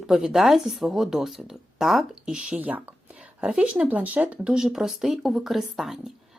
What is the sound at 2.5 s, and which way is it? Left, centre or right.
Speech, right.